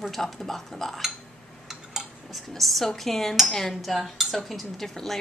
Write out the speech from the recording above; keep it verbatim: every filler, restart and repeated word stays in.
Over top of the baklava. I'm just going to soak in and uh, soak into the different layers.